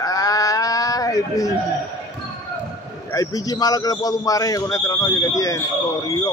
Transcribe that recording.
Ay, Pichi. Hay pichi malo que le puedo dar un mareo con esta noche que tiene. Corrió.